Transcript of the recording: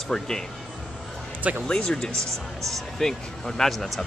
For a game. It's like a laser disc size, I think. I would imagine that's how